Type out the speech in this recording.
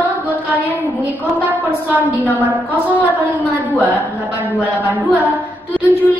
Buat kalian hubungi kontak person di nomor 0852 8282 75.